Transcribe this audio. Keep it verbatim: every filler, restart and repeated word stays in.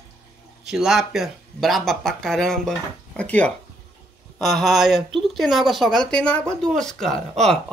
Tilápia, braba pra caramba. Aqui, ó. Arraia. Tudo que tem na água salgada tem na água doce, cara. Ó.